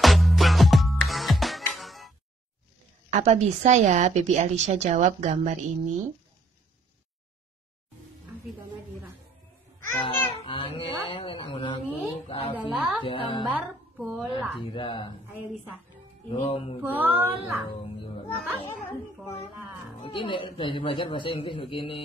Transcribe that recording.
Apa bisa ya Baby Alisha jawab gambar ini? Afida Nadira. Kak angel enak ngono aku. Ini adalah gambar bola. Nadira. Ayo Lisa. Ini bola. Apa? Bola. Iki nek belajar bahasa Inggris begini.